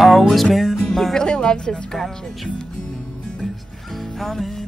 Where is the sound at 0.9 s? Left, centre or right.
Centre.